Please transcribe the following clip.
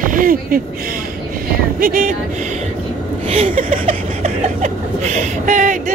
Hey.